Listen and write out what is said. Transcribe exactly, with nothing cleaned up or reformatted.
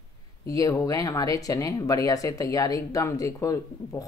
ये हो गए हमारे चने बढ़िया से तैयार एकदम। देखो।